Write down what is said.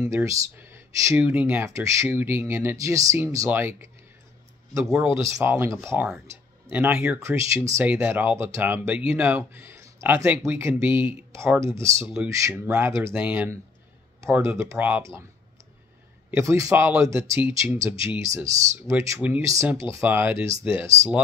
There's shooting after shooting, and it just seems like the world is falling apart. And I hear Christians say that all the time. But I think we can be part of the solution rather than part of the problem. If we follow the teachings of Jesus, which when you simplify it is this: love